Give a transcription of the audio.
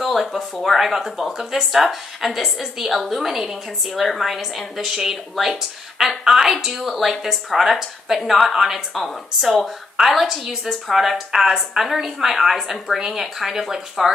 Like before I got the bulk of this stuff, and this is the Illuminating Concealer. Mine is in the shade Light, and I do like this product, but not on its own. So I like to use this product as underneath my eyes and bringing it kind of like far